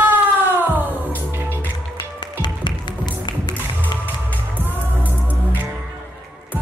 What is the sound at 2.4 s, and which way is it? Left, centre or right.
Music, left.